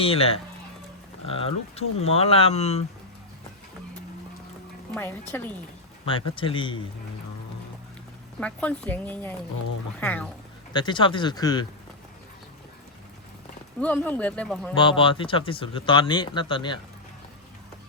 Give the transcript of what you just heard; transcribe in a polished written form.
นี่แหละลูกทุ่งหมอลำ ใหม่พัชรี ใหม่พัชรีใช่ไหมอ๋อ มักคนเสียงใหญ่ โอ้ ๆห่าว แต่ที่ชอบที่สุดคือ ร่วมทั้งเบิดเลยบอกของ บอบอที่ชอบที่สุดคือตอนนี้ณตอนเนี้ย